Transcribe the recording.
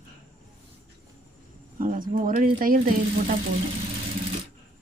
அவ்வளோ, சும்மா ஒரு தையல் தையல் போட்டால் போதும்.